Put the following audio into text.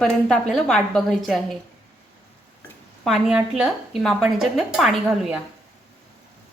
पर्यंत आपल्याला वाट बघायची आहे. पाणी आटलं की मग आपण ह्याच्यात पाणी घालूया.